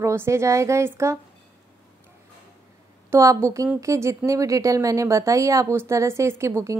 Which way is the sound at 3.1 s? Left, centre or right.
Right.